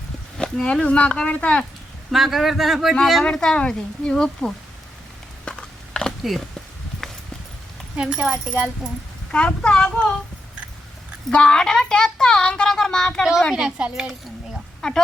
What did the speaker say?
నేను మగ్గ పెడతా. మగ్గ పెడతానా పోయి? మగ్గ పెడతా. ఈ ఉప్పు. చెంచా పట్టి కలుపు. కలుపుతా ఆగు. గాట పెట్టేస్తా, అంకరంకర మాట్లాడుతూ. టోపీ నాకు చలి పెడుతుంది ఇగో.